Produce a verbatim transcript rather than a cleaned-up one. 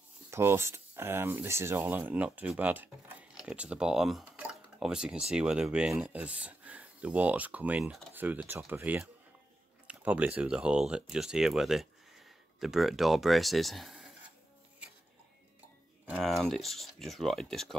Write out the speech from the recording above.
Post, um, this is all not too bad. Get to the bottom. Obviously you can see where the rain as the water's coming through the top of here, probably through the hole just here where the, the door brace is, and it's just rotted this corner.